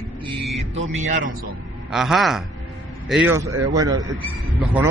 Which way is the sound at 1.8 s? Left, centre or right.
Centre.